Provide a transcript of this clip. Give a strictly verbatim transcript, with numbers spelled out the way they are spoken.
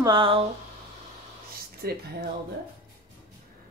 Allemaal striphelden.